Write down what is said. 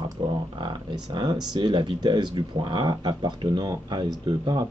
Rapport à S1, c'est la vitesse du point A appartenant à S2 par rapport